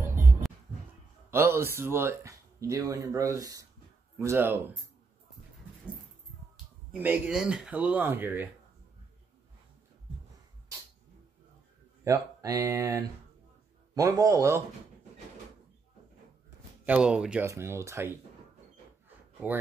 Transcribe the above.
Well, this is what you do when your bros was out. You make it in a little lounge area. Yep, and one ball, well, got a little adjustment, a little tight. We're